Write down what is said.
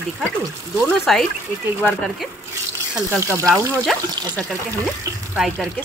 दिखा दूँ, दोनों साइड एक एक बार करके हल्का हल्का ब्राउन हो जाए, ऐसा करके हमने फ्राई करके।